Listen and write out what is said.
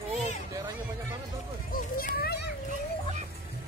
Oh, benderanya banyak banget, bagus.